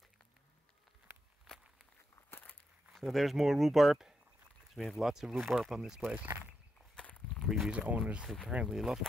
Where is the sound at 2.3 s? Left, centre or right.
Left.